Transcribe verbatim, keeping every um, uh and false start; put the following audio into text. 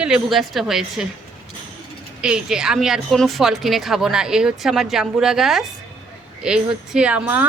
লেবু গাছটা হয়েছে। এই যে আমি আর কোনো ফল কিনে খাবো না। এই হচ্ছে আমার জাম্বুরা গাছ, এই হচ্ছে আমার।